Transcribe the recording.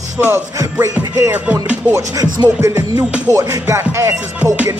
Slugs, braiding hair on the porch, smoking a Newport, got asses poking.